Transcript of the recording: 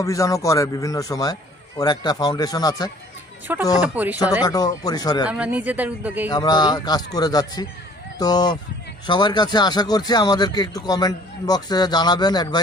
অভিযানও করে বিভিন্ন সময়, ওর একটা ফাউন্ডেশন আছে। ছোটখাটো পরিসরে, ছোটখাটো পরিসরে আমরা নিজেদের উদ্যোগেই আমরা কাজ করে যাচ্ছি। তো সবার কাছে আশা করছি আমাদেরকে একটু কমেন্ট বক্সে জানাবেন, অ্যাডভাইস।